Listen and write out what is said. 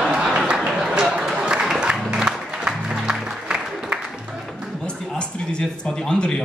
Du weißt, die Astrid ist jetzt zwar die andere,